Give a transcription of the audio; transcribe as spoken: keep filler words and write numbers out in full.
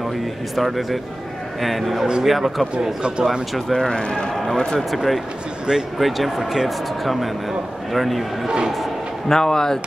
He, he started it, and you know we, we have a couple couple amateurs there, and you know it's a, it's a great great great gym for kids to come and, and learn new new things. Now, uh,